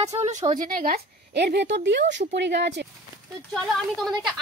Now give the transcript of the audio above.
আছে হলো সজনে গাছ, এর ভেতর দিয়েও সুপারি গাছ। তো চলো আমি তোমাদেরকে।